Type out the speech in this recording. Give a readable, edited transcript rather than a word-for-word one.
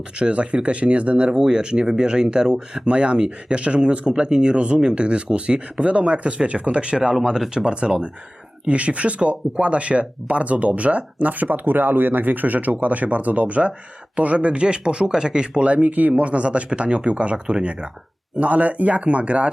Czy za chwilkę się nie zdenerwuje, czy nie wybierze Interu Miami. Ja szczerze mówiąc kompletnie nie rozumiem tych dyskusji, bo wiadomo, jak to jest, wiecie, w kontekście Realu Madryt czy Barcelony. Jeśli wszystko układa się bardzo dobrze, na w przypadku Realu jednak większość rzeczy układa się bardzo dobrze, to żeby gdzieś poszukać jakiejś polemiki, można zadać pytanie o piłkarza, który nie gra. No ale jak ma grać?